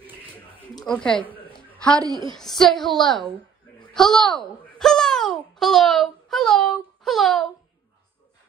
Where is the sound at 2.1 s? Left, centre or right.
Centre.